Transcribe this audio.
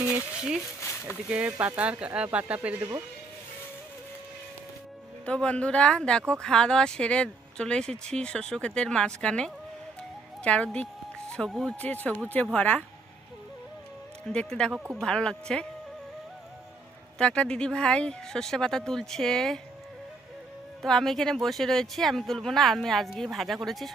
নিয়ে এসেছি, এদিকে পাতা পেরে দেবো। তো বন্ধুরা দেখো, খাওয়া দাওয়া সেরে চলে এসেছি শস্য ক্ষেতের মাঝখানে। চারদিক সবুজে সবুজে ভরা, দেখতে দেখো খুব ভালো লাগছে। তো একটা দিদি ভাই সর্ষে পাতা তুলছে, তো আমি এখানে বসে রয়েছি, আমি তুলবো না, আমি আজকেই ভাজা করেছি।